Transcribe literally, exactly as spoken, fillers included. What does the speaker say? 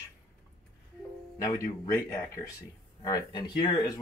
Now we do rate accuracy. All right, and here is